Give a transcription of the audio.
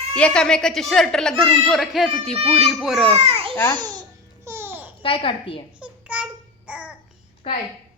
एकामेकाच्या शर्टला धरून पोरं खेळत होती, पुरी पोरं. हा? काय काढतीये? काय?